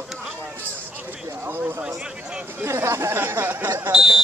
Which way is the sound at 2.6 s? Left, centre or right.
Right.